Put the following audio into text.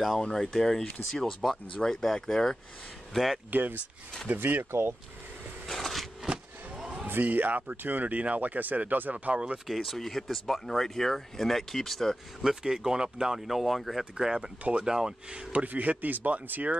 Down right there, and you can see those buttons right back there. That gives the vehicle the opportunity. Now, like I said, it does have a power lift gate, so you hit this button right here, and that keeps the lift gate going up and down. You no longer have to grab it and pull it down. But if you hit these buttons here,